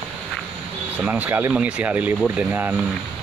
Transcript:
Senang sekali mengisi hari libur dengan